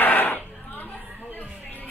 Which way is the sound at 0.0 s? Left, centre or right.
Left.